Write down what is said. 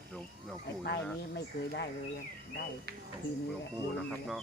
หลวง ไอ้ป้าย ปู่นะฮะ นี้ไม่เคยได้เลยอะได้ทีนี้ หลวงปู่นะครับเนาะ